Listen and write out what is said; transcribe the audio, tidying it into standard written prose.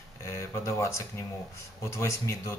Подаваться к нему от 8 до